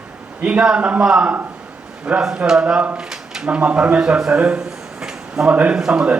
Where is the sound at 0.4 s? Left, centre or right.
Centre.